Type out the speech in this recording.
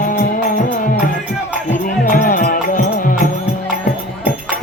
குருநாதா.